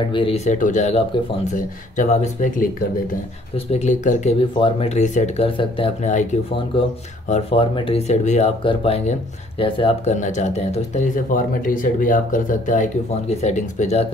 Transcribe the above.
भी रीसेट हो जाएगा आपके फ़ोन से जब आप इस पर क्लिक कर देते हैं। तो इस पर क्लिक करके भी फॉर्मेट रीसेट कर सकते हैं अपने iQOO phone को, और फॉर्मेट रीसेट भी आप कर पाएंगे जैसे आप करना चाहते हैं। तो इस तरीके से फॉर्मेट रीसेट भी आप कर सकते हैं iQOO phone की सेटिंग्स पे जाकर।